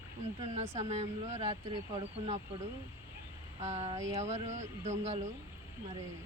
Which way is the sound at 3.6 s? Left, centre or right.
Right.